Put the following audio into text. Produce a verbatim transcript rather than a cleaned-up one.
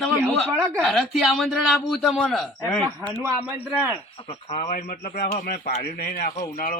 તમે કેવું પડે કે? હરખથી આમંત્રણ આપું તમને. એ પણ હનું આમંત્રણ. આપણે ખાવા મતલબ રાખો, હમણાં પાડ્યું નહીં, આખો ઉનાળો.